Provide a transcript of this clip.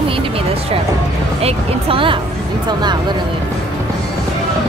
Mean to me this trip. Until now, literally.